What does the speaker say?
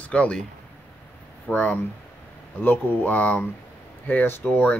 Skulli from a local hair store.